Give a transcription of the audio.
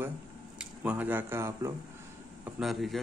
वहाँ जाकर आप लोग अपना रिजल्ट।